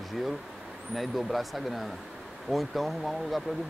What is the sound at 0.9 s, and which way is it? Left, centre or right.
Speech, centre.